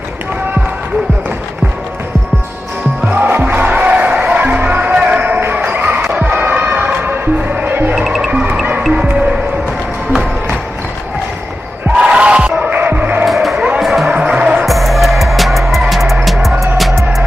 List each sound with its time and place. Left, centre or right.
3.1 s music: right
5.4 s basketball bounce: right
6.1 s music: right
7.9 s music: centre
8.3 s music: right
12.0 s battle cry: centre
12.7 s music: right
13.2 s music: centre
14.1 s music: centre
14.7 s music: centre